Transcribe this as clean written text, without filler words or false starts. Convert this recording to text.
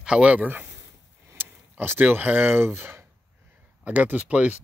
However, I still have, I got this place.